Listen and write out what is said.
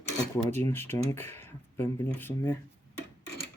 Okładzin, szczęk, w bębnie w sumie.